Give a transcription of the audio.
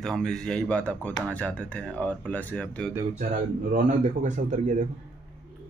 तो हम यही बात आपको बताना चाहते थे। और प्लस अब तो देखो चेहरा रौनक देखो कैसा उतर गया, देखो।